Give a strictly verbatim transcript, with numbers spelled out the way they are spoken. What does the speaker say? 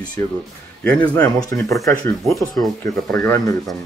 Беседуют. Я не знаю, может, они прокачивают бота своего, какие-то программеры там.